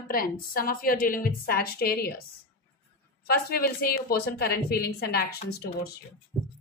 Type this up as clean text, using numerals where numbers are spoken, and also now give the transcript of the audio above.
Temperance. Some of you are dealing with Sagittarius. First, we will see your person current feelings and actions towards you.